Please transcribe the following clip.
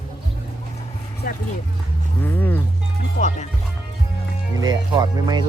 แซ่บอีหลี มันกรอบนะ นี่แหละทอดใหม่ๆ